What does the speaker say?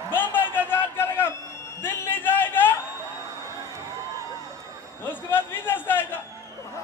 बम्बई का जाट करेगा, दिल्ली जाएगा, उसके बाद विदेश जाएगा।